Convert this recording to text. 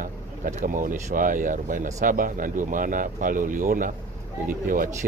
Katika maonyesho haya ya 47, na ndio maana pale uliona nilipewa.